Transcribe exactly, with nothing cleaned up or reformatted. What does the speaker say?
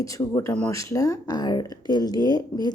কিছু গোটা মশলা আর তেল দিয়ে ভেজে।